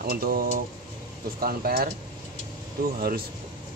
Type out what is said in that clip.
Untuk Tuscan pear itu harus